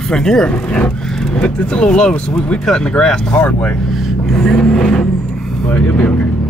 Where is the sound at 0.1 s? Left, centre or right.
Centre.